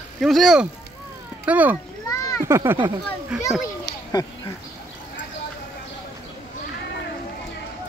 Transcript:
Kimo sa'yo? Ano? 1 billion.